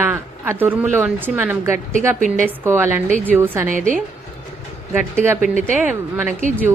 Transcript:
ఆ తురుములోంచి మనం గట్టిగా పిండేసుకోవాలండి. జ్యూస్ అనేది గట్టిగా పిండితే మనకి.